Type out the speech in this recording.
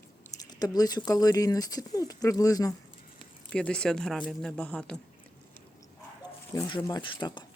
Таблицю калорійності, ну, приблизно 50 грамів, небагато. Я вже бачу так.